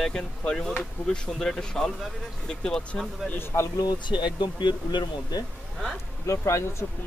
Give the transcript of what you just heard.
দেখেন খয়ের মধ্যে খুবই সুন্দর একটা শাল দেখতে পাচ্ছেন। এই শালগুলো হচ্ছে একদম পিওর উলের মধ্যে। এগুলোর প্রাইস হচ্ছে।